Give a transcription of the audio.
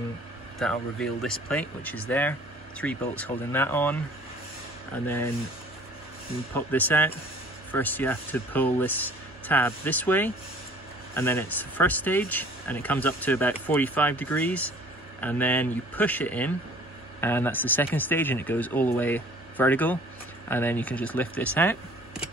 That'll reveal this plate, which is there. Three bolts holding that on. And then you pop this out. First you have to pull this tab this way, and then it's the first stage, and it comes up to about 45 degrees, and then you push it in, and that's the second stage, and it goes all the way vertical, and then you can just lift this out.